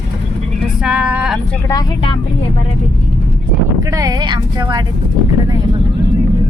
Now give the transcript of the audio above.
तसा आमच्याकडं आहे डांबरी आहे बऱ्यापैकी, म्हणजे इकडं आहे आमच्या वाड्यात, इकडं नाही बघा.